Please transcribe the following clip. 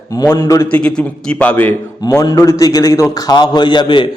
মণ্ডলীতে গিয়ে তুমি কি পাবে? মণ্ডলীতে গেলে কি তোমার খাওয়া হয়ে যাবে?